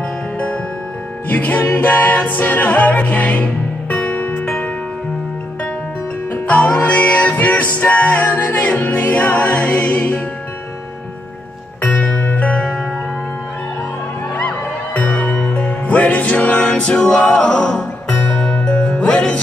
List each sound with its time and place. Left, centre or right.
1.3 s music: left
6.3 s music: centre
11.8 s music: centre
15.0 s music: centre